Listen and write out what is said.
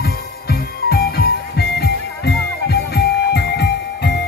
(no speech)